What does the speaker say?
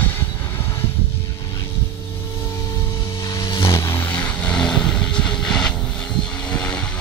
(no speech)